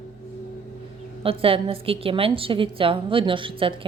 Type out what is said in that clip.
Оце наскільки менше від цього. Видно, що це таке.